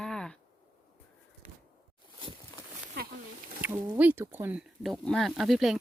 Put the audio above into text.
ถ่ายทางไหน โอ้ยทุกคนดกมาก เอาพี่เพลง